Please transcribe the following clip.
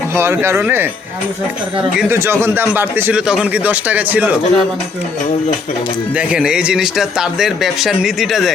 হওয়ার কারণে। কিন্তু যখন দাম বাড়তি ছিল তখন কি 10 টাকা ছিল? 10 টাকা। দেখেন এই জিনিসটা তাদের ব্যবসার নীতিটা।